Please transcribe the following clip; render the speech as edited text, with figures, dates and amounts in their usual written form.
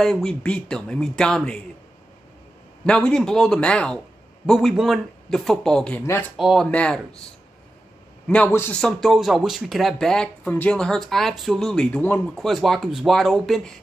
And we beat them and we dominated. Now, we didn't blow them out, but we won the football game. That's all that matters. Now, was there some throws I wish we could have back from Jalen Hurts? Absolutely. The one with Quez Watkins was wide open.